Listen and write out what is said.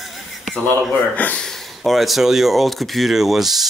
It's a lot of work. Alright, so your old computer was